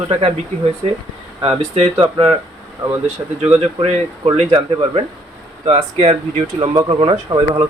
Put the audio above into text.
টাকা বিক্রি হয়েছে বিস্তারিত আপনার আমাদের সাথে যোগাযোগ করলেই জানতে পারবেন। তো আজকে আর ভিডিওটি লম্বা করবো না, সবাই ভালো।